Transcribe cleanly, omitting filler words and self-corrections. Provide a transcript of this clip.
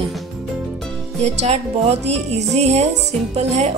यह चाट बहुत ही इजी है, सिंपल है।